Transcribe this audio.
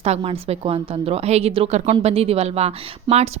ಮಾಡಿಸ್ಬೇಕು ಅಂತಂದರು. ಹೇಗಿದ್ದರು ಕರ್ಕೊಂಡು ಬಂದಿದ್ದೀವಲ್ವ, ಮಾಡಿಸ್.